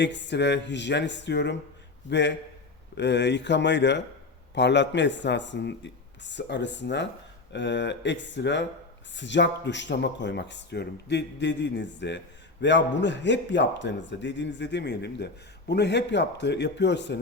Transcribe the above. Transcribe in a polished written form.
Ekstra hijyen istiyorum ve yıkamayla parlatma esnasının arasına ekstra sıcak duşlama koymak istiyorum dediğinizde veya bunu hep yaptığınızda, dediğinizde demeyelim de bunu hep yapıyorsanız.